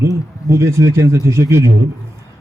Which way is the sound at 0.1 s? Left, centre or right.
Right.